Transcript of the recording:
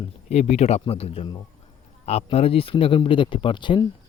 এই ভিডিওটা আপনাদের জন্য। আপনারা যে স্ক্রিনে এখন ভিডিও দেখতে পাচ্ছেন,